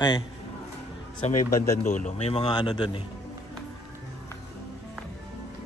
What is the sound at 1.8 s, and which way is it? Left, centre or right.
A man's voice, left.